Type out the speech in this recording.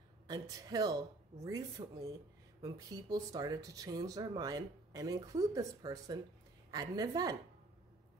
Until recently, when people started to change their mind and include this person at an event.